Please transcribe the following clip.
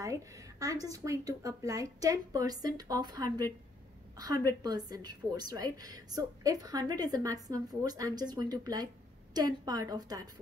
I'm just going to apply 10% of 100% force, right? So if 100 is the maximum force, I'm just going to apply 10 part of that force.